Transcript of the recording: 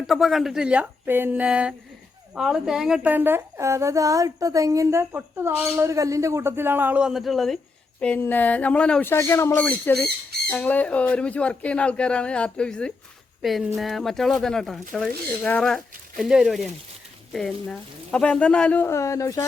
ഇട്ടപ്പോൾ കണ്ടിട്ടില്ല. പിന്നെ ആള് തേങ്ങ ഇട്ടതിന്റെ, അതായത് ആ ഇട്ട തെങ്ങിന്റെ തൊട്ട് താഴെയുള്ള ഒരു കല്ലിന്റെ കൂട്ടത്തിലാണ് ആൾ വന്നിട്ടുള്ളത്. പിന്നെ നമ്മളെ നൗഷാക്കാണ് നമ്മളെ വിളിച്ചത്. ഞങ്ങൾ ഒരുമിച്ച് വർക്ക് ചെയ്യുന്ന ആൾക്കാരാണ്, ആർട്ട് ഓഫീസ്. പിന്നെ മറ്റുള്ള തന്നെ കേട്ടോ, മറ്റുള്ള വേറെ വലിയ പരിപാടിയാണ്. പിന്നെ അപ്പോൾ എന്തെന്നാലും നൗഷാ.